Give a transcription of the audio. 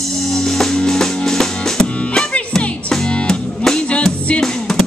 Every saint means a sinner.